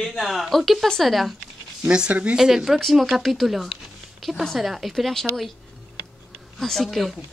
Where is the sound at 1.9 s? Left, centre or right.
Centre.